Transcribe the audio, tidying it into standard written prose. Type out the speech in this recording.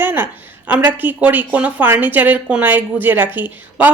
যায় না, আমরা কি করি, কোনো ফার্নিচারের কোনায় গুজে রাখি বা।